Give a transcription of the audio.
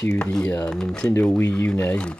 To the Nintendo Wii U now. You can